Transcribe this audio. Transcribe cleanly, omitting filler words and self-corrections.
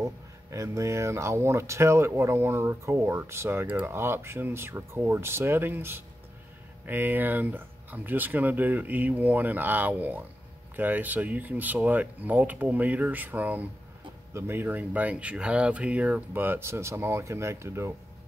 And then I want to tell it what I want to record. So I go to Options, Record Settings, and I'm just going to do E1 and I1. Okay, so you can select multiple meters from the metering banks you have here, but since I'm only connected to